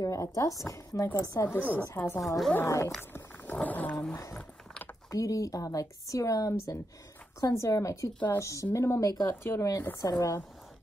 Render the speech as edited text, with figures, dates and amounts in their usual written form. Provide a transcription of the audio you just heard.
Here at dusk, and like I said, this just has all of my beauty, like serums and cleanser, my toothbrush, some minimal makeup, deodorant, etc.